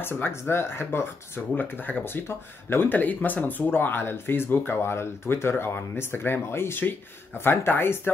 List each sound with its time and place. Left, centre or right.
0.0 s speech: left